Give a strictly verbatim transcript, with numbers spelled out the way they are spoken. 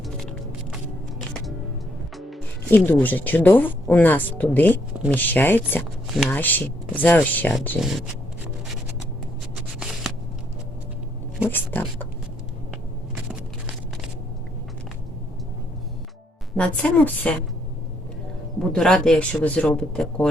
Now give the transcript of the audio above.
І дуже чудово у нас туди вміщаються наші заощадження. Ось так. На цьому все. Буду рада, якщо ви зробите кожен.